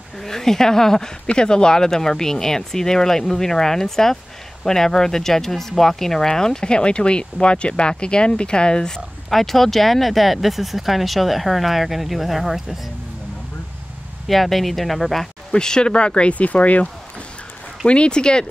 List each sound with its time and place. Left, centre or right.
0.2 s speech: centre
14.2 s speech: centre
15.5 s speech: centre